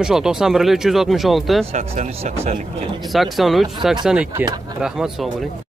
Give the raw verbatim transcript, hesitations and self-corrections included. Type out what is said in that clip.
To'qson bir uch yuz oltmish olti sakson uch sakson ikki. Sakson uch sakson ikki. Rahmat, sog' bo'ling.